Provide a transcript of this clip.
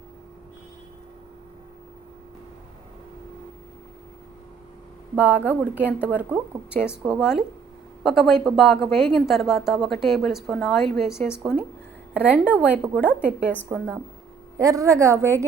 బాగా ఉడికేంత వరకు కుక్ చేసుకోవాలి. ఒకవైపు బాగా వేగిన తర్వాత 1 table spoon oil వేసేసుకొని రెండో వైపు కూడా తిప్పేసుకుందాం. ఎర్రగా వేగి.